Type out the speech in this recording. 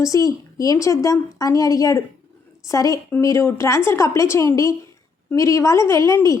చూసి ఏం చేద్దాం అని అడిగాడు. సరే, మీరు ట్రాన్స్ఫర్కి అప్లై చేయండి, మీరు ఇవాళ వెళ్ళండి.